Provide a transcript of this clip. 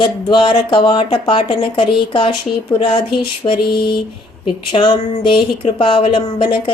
जगद्वारकवाटपाटनकरी काशीपुराधीश्वरी भिक्षां देहि कृपावलम्बनकरी.